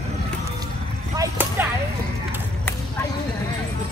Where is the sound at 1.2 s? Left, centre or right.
Centre.